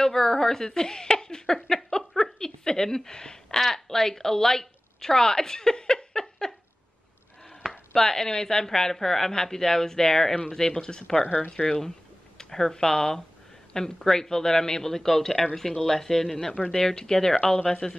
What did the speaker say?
Over her horse's head for no reason at like a light trot. But anyways, I'm proud of her. I'm happy that I was there and was able to support her through her fall. I'm grateful that I'm able to go to every single lesson and that we're there together, all of us as a